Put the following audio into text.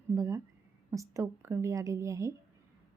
बघा, मस्त उकळी आलेली आहे.